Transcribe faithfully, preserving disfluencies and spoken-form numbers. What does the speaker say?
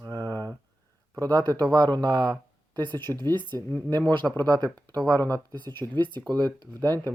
Е, продати товару на тисячу двісті, не можна продати товару на тисячу двісті, коли в день ти.